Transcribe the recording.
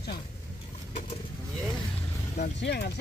Bien. Al 100, al 100.